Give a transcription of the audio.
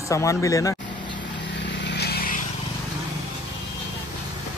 सामान भी लेना।